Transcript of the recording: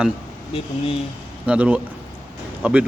Bi bengi. Nggak dulu. Kopi.